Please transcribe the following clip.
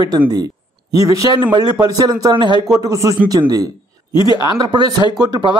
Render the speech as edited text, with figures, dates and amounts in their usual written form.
పెట్టింది. ఈ విషయాన్ని మళ్లీ పరిశీలించాలని హైకోర్టుకు సూచించింది. ఇది ఆంధ్రప్రదేశ్ హైకోర్టు ప్రధాన